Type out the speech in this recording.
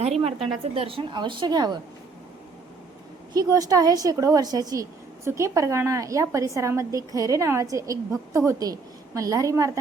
मल्हारी मार्तंडाचं दर्शन अवश्य घ्यावं. ही गोष्ट आहे शेकडो वर्षाची. सुके परगाणा या परिसरामध्ये खैरे नावाचे एक भक्त होते. मल्हारी मार्तंड.